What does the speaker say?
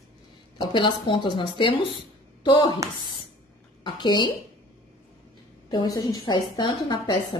Então, pelas pontas nós temos torres, ok? Então, isso a gente faz tanto na peça